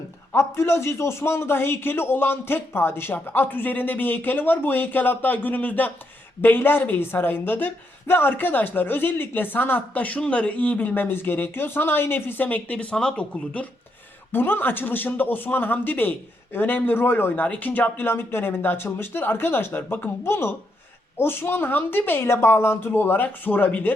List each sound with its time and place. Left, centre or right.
0.3 s speech: left
14.3 s speech: left
17.4 s speech: left
17.9 s speech: left
20.2 s speech: left